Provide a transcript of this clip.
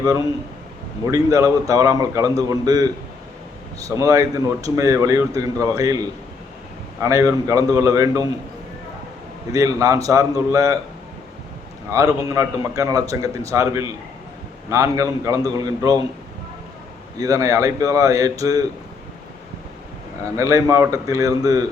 அனைவரும் முடிந்த அளவு தவறாமல் கலந்து கொண்டு சமுதாயத்தின் ஒற்றுமையை வலியுறுத்துகின்ற வகையில் அனைவரும் கலந்து கொள்ள வேண்டும். இதில் நான் சார்ந்துள்ள ஆறு பங்கு நாட்டு மக்கள் நலச் சங்கத்தின் சார்பில் நாங்களும் கலந்து கொள்கின்றோம். இதனை அழைப்பதாக ஏற்று நெல்லை மாவட்டத்திலிருந்து.